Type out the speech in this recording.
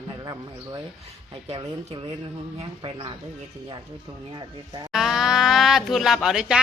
ให้ร่ำให้รวย ให้เจริญเจริญรุ่งเรืองไปหน้าเด้อ อิทยาคือตรงนี้ที่จ้า สาธุ รับเอาเด้อจ้